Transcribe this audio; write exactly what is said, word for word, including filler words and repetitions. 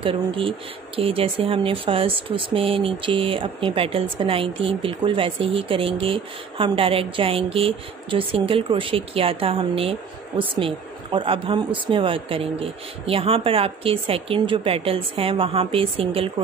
करूँगी कि जैसे हमने फ़र्स्ट उसमें नीचे अपने पेटल्स बनाई थी, बिल्कुल वैसे ही करेंगे। हम डायरेक्ट जाएंगे जो सिंगल क्रोशे किया था हमने उसमें, और अब हम उसमें वर्क करेंगे। यहाँ पर आपके सेकंड जो पेटल्स हैं वहाँ पे सिंगल।